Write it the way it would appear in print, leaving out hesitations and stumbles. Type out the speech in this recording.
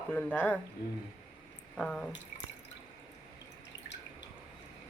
ಆಪುಂಡಾ? ಹಾಂ.